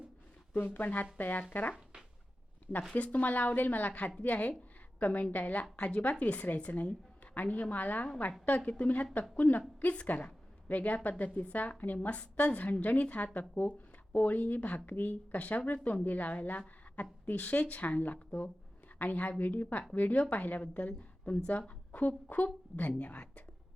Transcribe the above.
तुम्ही पण हा तयार करा, नक्कीच तुम्हाला आवडेल, मला खात्री आहे. कमेंट द्यायला अजिबात विसरायचं नाही. आणि मला वाटतं की तुम्ही हा तक्कू नक्कीच करा, वेगळ्या पद्धतीचा आणि मस्त झणझणीत हा तक्कू पोळी भाकरी कशावर तोंडी लावायला अतिशय छान लागतो. आणि हा व्हिडिओ पाहिल्याबद्दल तुमचं खूप खूप धन्यवाद.